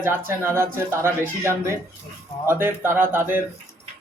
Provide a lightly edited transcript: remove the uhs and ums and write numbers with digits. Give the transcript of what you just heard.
যাচ্ছে না যাচ্ছে তারা বেশি জানবে। অতএব তারা তাদের।